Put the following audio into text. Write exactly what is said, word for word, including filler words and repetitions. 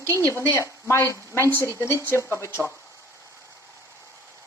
Цукіні, вони мають менше рідини, ніж кабачок.